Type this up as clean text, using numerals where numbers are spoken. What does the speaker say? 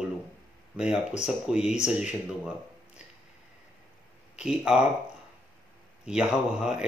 बोलूं, मैं आपको सबको यही सजेशन दूंगा कि आप यहाँ वहाँ।